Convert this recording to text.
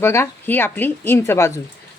बघा, ही आपली इंच बाजू.